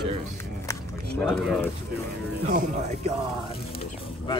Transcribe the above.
Slide it out. Oh my god.